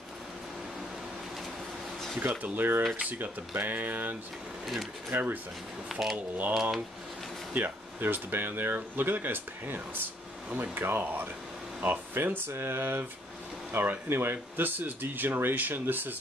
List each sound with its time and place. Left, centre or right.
2.1 s speech: right
5.9 s speech: centre
7.5 s speech: right